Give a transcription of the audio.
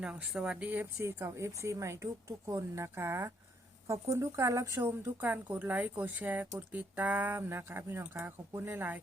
น้องสวัสดี FC เก่า FC ใหม่ทุกทุกคนนะคะ ขอบคุณทุกการรับชมทุกการกดไลค์กดแชร์กดติดตามนะคะ พี่น้องคะขอบคุณหลายๆ